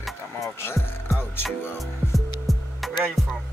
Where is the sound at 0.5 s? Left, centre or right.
Left.